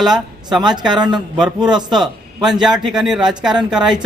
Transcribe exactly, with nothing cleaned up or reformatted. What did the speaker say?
समाजकारण भरपूर असतं, पण ज्या ठिकाणी राजकारण करायचं.